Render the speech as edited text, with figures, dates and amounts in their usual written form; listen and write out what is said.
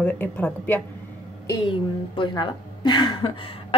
Es para copiar. Y pues nada.